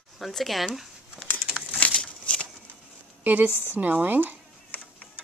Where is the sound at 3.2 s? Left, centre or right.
Right.